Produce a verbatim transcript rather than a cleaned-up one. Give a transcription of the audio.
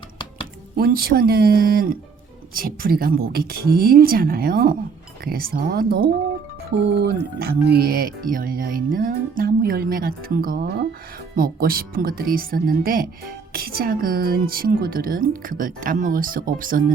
운초는 제풀이가 목이 길잖아요. 그래서 높은 나무 위에 열려있는 나무 열매 같은 거 먹고 싶은 것들이 있었는데 키 작은 친구들은 그걸 따먹을 수가 없었는데.